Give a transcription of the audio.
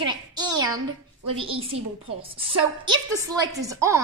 Going to end with the astable pulse. So if the select is on,